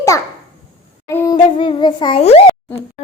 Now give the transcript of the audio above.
அந்த விவசாயி.